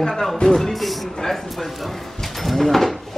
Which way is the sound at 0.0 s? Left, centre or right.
Centre.